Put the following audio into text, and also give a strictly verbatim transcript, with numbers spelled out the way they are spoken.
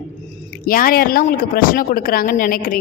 யார் யாரெல்லாம் உங்களுக்கு பிரச்சனை கொடுக்குறாங்கன்னு நினைக்கிறீங்க?